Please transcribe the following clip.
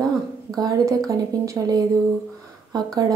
గాడిద కనిపించలేదు. అక్కడ.